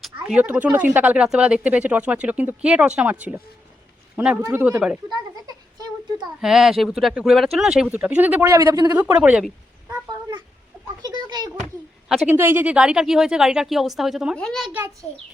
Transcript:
প্রিয়র তো প্রচণ্ড চিন্তা, কালকে রাত্রেবেলা দেখতে পেয়েছে টর্চ মারছিল, কিন্তু কে টর্চটা মারছিল? মনে হয় ভূত হতে পারে। হ্যাঁ, সেই ভূতুটা একটা ঘুরে বেড়াচ্ছিল না, সেই ভূতুটা পিছন দিকে পড়ে যাবি, পিছন দিকে ধূপ করে পড়ে যাবি। আচ্ছা, কিন্তু এই যে গাড়িটার কি হয়েছে, গাড়িটার কি অবস্থা হয়েছে তোমার? ভেঙে গেছে।